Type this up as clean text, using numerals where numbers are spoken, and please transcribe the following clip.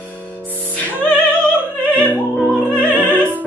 Se.